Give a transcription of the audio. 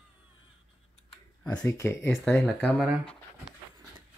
Así que esta es la cámara.